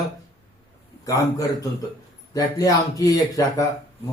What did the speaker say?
काम करत होतं. त्यातली आमची एक शाखा.